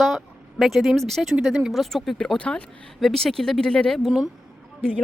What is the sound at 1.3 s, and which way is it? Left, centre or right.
Speech, centre.